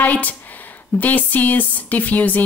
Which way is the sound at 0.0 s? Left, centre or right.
Left.